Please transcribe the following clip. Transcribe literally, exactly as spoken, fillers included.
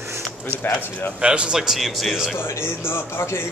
Where's it about to though? Patterson's like T M Z. Like. In the parking.